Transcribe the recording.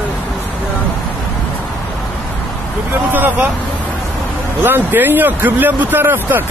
Kıble bu tarafa. Ulan deniyor kıble bu tarafta.